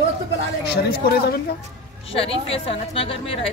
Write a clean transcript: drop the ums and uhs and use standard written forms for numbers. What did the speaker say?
शरीफ को रहता इनका? शरीफ ये सनत नगर में।